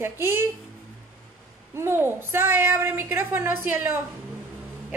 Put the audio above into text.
Aquí. Mu. Zoe, abre micrófono, cielo.